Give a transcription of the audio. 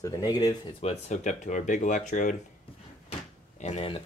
So the negative is what's hooked up to our big electrode, and then the